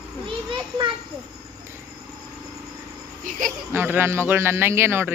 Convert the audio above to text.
ನೋಡ್ರಿ, ನನ್ನ ಮಗಳು ನನ್ನಂಗೆ ನೋಡ್ರಿ.